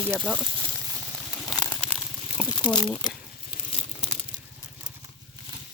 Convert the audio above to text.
เหยียบแล้ว ทุกคนนี่